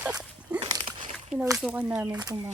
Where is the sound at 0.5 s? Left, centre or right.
Centre.